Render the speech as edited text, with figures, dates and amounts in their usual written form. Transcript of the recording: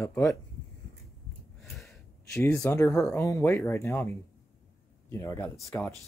But she's under her own weight right now. I mean, you know, I got it scotched.